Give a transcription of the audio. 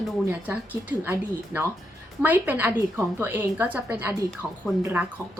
นูเนี่ยจะคิดถึงอดีตเนาะไม่เป็นอดีตของตัวเองก็จะเป็นอดีตของคนรักของ